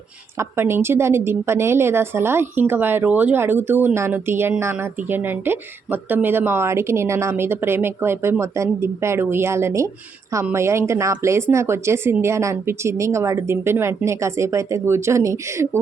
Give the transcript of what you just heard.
అప్పటి నుంచి దాన్ని దింపనే లేదు అసలు. ఇంకా రోజు అడుగుతూ ఉన్నాను, తీయండి నాన్న తీయండి అంటే, మొత్తం మీద మా వాడికి నిన్న నా మీద ప్రేమ ఎక్కువైపోయి మొత్తాన్ని దింపాడు ఉయ్యాలని. అమ్మయ్య, ఇంకా నా ప్లేస్ నాకు వచ్చేసింది అని అనిపించింది. ఇంకా వాడు దింపిన వెంటనే కాసేపు అయితే కూర్చొని.